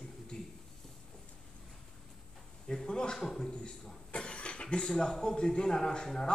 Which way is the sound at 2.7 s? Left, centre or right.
Centre.